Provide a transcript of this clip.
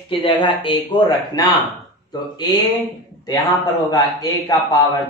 की जगह a को रखना, तो a, तो यहां पर होगा a का पावर।